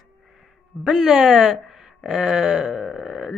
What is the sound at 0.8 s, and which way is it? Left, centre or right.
Speech, centre.